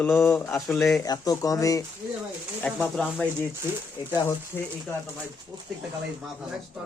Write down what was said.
আসলে এত কমে একমাত্র আমরাই দিয়েছি। এটা হচ্ছে এই কালারটা ভাই, প্রত্যেকটা কালারই মাথা নষ্ট।